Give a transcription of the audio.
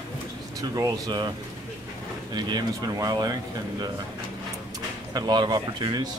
Two goals in a game has been a while, I think, and had a lot of opportunities.